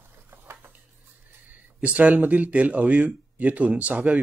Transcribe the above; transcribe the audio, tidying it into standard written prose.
इस्रायलमधील तेल अवीव येथून सहाव्या.